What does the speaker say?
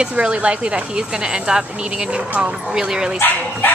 It's really likely that he's going to end up needing a new home really, really soon.